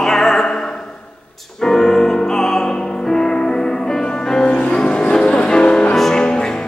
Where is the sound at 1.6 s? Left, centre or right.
Centre.